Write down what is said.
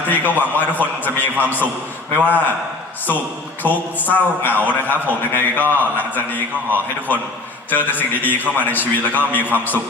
ที่ก็หวังว่าทุกคนจะมีความสุข ไม่ว่าสุขทุกข์เศร้าเหงานะครับผมยังไงก็หลังจากนี้ก็ขอให้ทุกคนเจอแต่สิ่งดีๆเข้ามาในชีวิตแล้วก็มีความสุข